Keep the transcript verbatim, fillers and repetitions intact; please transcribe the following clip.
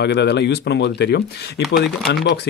ஆகுது, அதெல்லாம் யூஸ் பண்ணும்போது தெரியும். இப்போதைக்கு அன்பாக்சிங்.